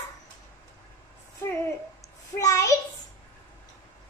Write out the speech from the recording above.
Flights.